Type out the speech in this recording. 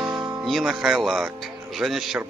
Нина Хайлак, Женя Щербакова.